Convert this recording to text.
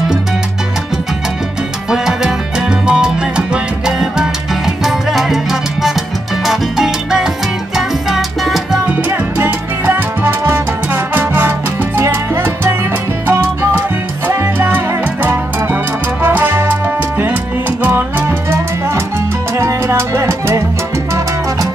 Fue desde el momento en que partiste. Dime si te has sanado bien de herida. Si eres feliz como dice la gente. Te digo la verdad, me alegra verte.